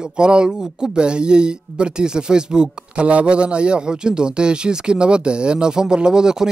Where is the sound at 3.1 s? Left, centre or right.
Right.